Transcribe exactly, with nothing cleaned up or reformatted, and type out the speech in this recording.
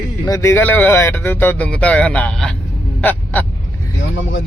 నువ్వు దిగలేవు కదా, ఎట్ట దిగుతావు? దుంకుతావు ఏమన్నా? దేవుని నమ్మకం.